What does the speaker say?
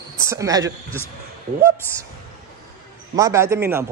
Imagine, just, whoops. My bad, didn't mean to unplug.